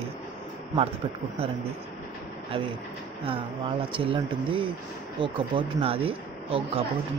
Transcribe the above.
మడత పెట్టుకుంటున్నారండి. అవి వాళ్ళ చెల్లి అంటుంది, ఒక కబోర్డు నాది, ఒక కబోర్డు.